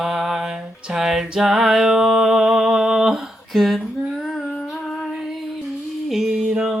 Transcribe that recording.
잘 자요. Good night.